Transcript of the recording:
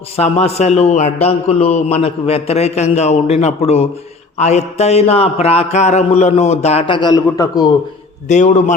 సమస్యలు, అడ్డంకులు మనకు వ్యతిరేకంగా ఉండినప్పుడు ఆ ఎత్తైన ప్రాకారములను దాటగలుగుటకు దేవుడు.